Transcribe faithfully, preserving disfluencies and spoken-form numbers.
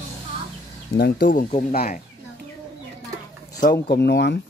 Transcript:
និងទូលបង្គំដែរ សូមកុំនាំ។